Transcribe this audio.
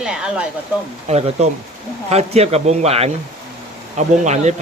แหละอร่อยกว่าต้ม อะไรก็ต้ม ถ้าเทียบกับบงหวาน เอาบงหวานเนี่ย